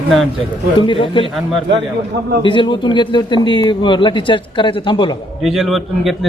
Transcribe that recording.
नाही आमच्याकडे. तुम्ही त्यांनी हाणमार केली आम्हाला. डिझेल ओतून घेतल्यावर त्यांनी लाठीचार्ज करायचं थांबवलं? डिझेल वरतून घेतले.